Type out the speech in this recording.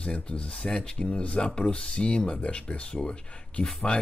207, que nos aproxima das pessoas, que faz